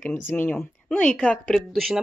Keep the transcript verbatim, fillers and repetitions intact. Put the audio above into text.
Заменю. Ну и как предыдущий набор.